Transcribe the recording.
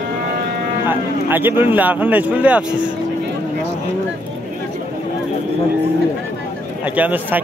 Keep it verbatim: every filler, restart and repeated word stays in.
Aka, buni narxini necha pul deyapsiz? Akamiz.